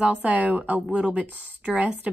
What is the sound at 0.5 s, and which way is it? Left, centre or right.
Speech, right.